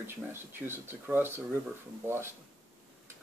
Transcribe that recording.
Massachusetts, across the river from Boston.